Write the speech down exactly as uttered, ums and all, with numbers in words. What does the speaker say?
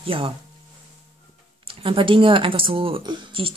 Ja, ein paar Dinge einfach so, die ich